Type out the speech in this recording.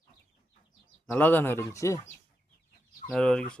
நல்லா தானே இருந்துச்சு நேரம் வரைக்கும்.